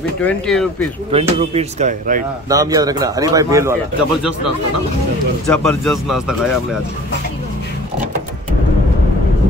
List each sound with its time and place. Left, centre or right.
0.2 s speech: centre
1.1 s speech: centre
2.5 s a man's voice: centre
5.5 s speech: centre